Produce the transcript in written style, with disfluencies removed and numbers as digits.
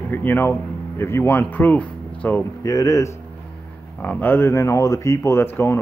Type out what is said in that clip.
You know, if you want proof, so here it is. Other than all the people that's going